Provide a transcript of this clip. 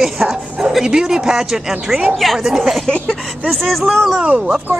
We have the beauty pageant entry for the day. This is Lulu. Of course.